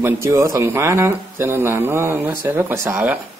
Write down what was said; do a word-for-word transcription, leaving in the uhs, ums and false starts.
Mình chưa thuần hóa nó cho nên là nó nó sẽ rất là sợ á.